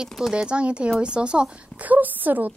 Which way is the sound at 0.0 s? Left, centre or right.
Centre.